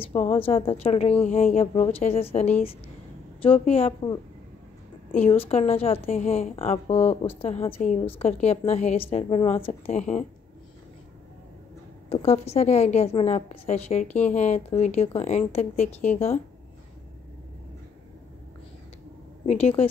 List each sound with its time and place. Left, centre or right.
0.0 s a woman's voice: left
12.1 s a woman's voice: left
19.4 s a woman's voice: left